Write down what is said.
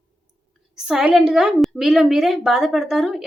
సైలెంట్గా మీలో మీరే బాధపడతారు.